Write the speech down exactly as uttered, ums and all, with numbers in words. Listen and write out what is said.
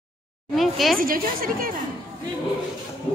Ini oke. Kasih jauh-jauh sedikit.